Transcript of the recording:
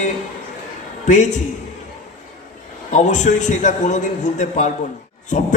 পেয়েছি, অবশ্যই সেটা কোনোদিন ভুলতে পারবো না। সব।